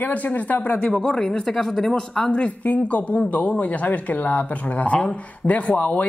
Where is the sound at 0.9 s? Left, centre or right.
Centre.